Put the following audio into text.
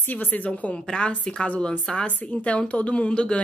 Se vocês vão comprar, se caso lançasse, então todo mundo ganha.